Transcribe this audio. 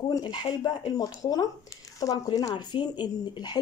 الحلبة المطحونة. طبعا كلنا عارفين ان الحلبة.